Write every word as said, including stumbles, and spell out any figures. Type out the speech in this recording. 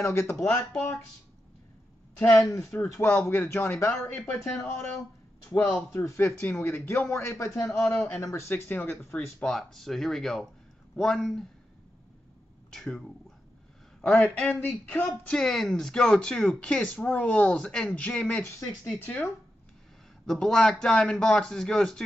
Will get the black box. ten through twelve will get a Johnny Bauer eight by ten auto. twelve through fifteen will get a Gilmore eight by ten auto. And number sixteen will get the free spot. So here we go. One, two. All right, and the Cup Tins go to Kiss Rules and J Mitch sixty-two. The Black Diamond boxes goes to